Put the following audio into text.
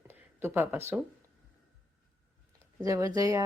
तुपापासून. जवळजवळ.